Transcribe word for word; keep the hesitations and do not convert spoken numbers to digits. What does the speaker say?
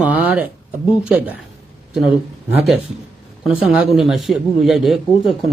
မှာတဲ့အပူးရိုက်တာကျွန်တော်တို့ငါးကတ်ရှိတယ်ရှစ်ဆယ့်ငါးခုနှစ်မှာရှစ်အပူးလို့ရိုက်တယ်ကိုးဆယ့်ကိုး။